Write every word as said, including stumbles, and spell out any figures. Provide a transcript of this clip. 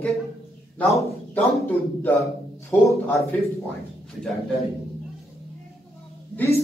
Okay. Now come to the fourth or fifth point which I am telling you. This.